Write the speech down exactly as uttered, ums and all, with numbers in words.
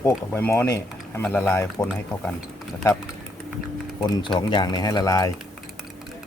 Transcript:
โก้กับไวมอสนี่ให้มันละลายคนให้เข้ากันนะครับ คนสองอย่างนี้ให้ละลาย